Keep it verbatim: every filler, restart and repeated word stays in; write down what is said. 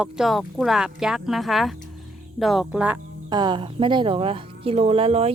อกจอกกุหลาบยักษ์นะคะ ดอกละเอ่อไม่ได้ดอกละ กิโลละร้อย